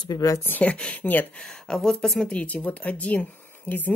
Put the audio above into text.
Нет. Вот посмотрите, вот один из них.